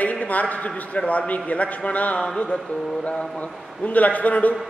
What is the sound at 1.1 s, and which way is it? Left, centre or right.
A man's voice, left.